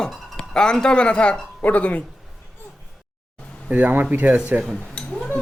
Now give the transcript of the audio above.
আনতে হবে না, থাক, ওটা তুমি। এই যে আমার পিঠে আসছে এখন।